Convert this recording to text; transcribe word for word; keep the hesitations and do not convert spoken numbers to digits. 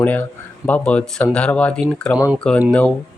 होण्याबाबत संदर्भाधीन क्रमांक नऊ.